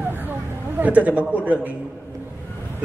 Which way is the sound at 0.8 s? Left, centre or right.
Right.